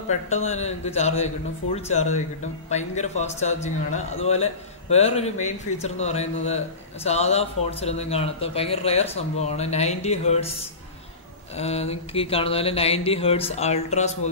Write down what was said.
പെട്ടെന്ന് തന്നെ നിങ്ങൾക്ക് ചാർജ് ആയി കിട്ടും, ഫുൾ ചാർജ് ആയി കിട്ടും. ഭയങ്കര ഫാസ്റ്റ് ചാർജിങ് ആണ്. അതുപോലെ വേറൊരു മെയിൻ ഫീച്ചർ എന്ന് പറയുന്നത് സാധാ ഫോൺസിലൊന്നും കാണാത്ത ഭയങ്കര റെയർ സംഭവമാണ് 90 ഹേർട്സ്. നിങ്ങൾക്ക് ഈ കാണുന്ന പോലെ 90 hertz ultra smooth.